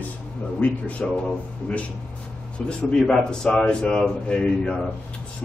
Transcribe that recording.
A week or so of the mission. So this would be about the size of a